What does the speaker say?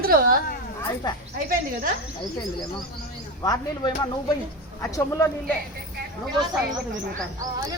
అయిపోయింది కదా? అయిపోయిందిలేమో. వాటి నీళ్ళు పోయమా, నువ్వు పోయి ఆ చెమ్ములో నీళ్ళే నువ్వు పోస్తా, నేను కూడా తిరుగుతాను.